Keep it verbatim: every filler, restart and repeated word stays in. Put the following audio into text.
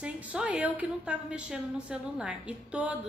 Só eu que não tava mexendo no celular. E todos